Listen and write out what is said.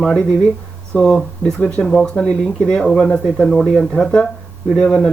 ಮಾಡಿದ್ದೀವಿ. So description ಬಾಕ್ಸ್ನಲ್ಲಿ link ಇದೆ, ಅವುಗಳನ್ನು ಸಹಿತ ನೋಡಿ ಅಂತ ಹೇಳ್ತಾ ವಿಡಿಯೋವನ್ನು.